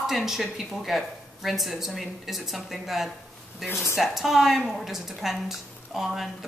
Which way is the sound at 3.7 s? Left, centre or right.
Left.